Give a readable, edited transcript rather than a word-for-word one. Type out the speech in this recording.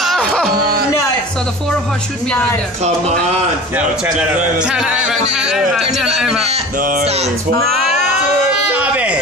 No. So the four of hearts should be right there. Come on. No, turn that over. Turn it over, turn it over, turn it over. No. Stop. No. Stop it.